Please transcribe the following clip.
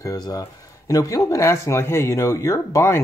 Because, you know, people have been asking, like, hey, you know, you're buying